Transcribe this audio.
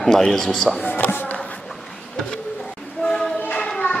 Na Jezusa.